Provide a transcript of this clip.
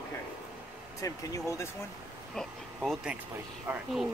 Okay. Tim, can you hold this one? Hold, thanks, buddy. All right, cool.